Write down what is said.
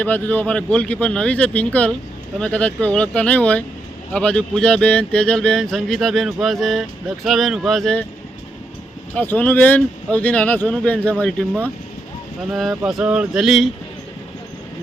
એ બાજુ જો અમારે ગોલકીપર નવી છે પિંકલ, તમે કદાચ કોઈ ઓળખતા નહીં હોય. આ બાજુ પૂજાબેન, તેજલબેન, સંગીતાબેન ઊભા છે, દક્ષાબેન ઊભા છે. આ સોનુબેન, સૌથી નાના સોનુબેન છે અમારી ટીમમાં. અને પાછળ જલી.